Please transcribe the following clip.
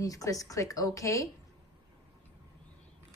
You just click OK.